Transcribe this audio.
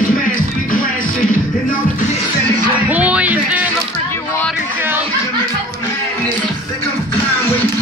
Boy is doing the freaking water show.